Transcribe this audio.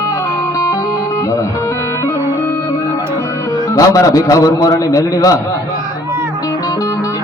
વાહ વાહ, મારા ભીખા વરમોરાની મેલડી વાહ.